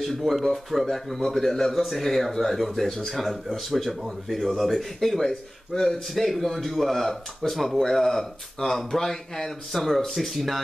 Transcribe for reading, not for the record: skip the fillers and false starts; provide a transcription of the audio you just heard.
It's your boy Buff Crow back in the Muppet at Levels. I said, hey, I was alright doing today, so it's kind of a switch up on the video a little bit. Anyways, today we're gonna do what's my boy Bryan Adams, Summer of '69.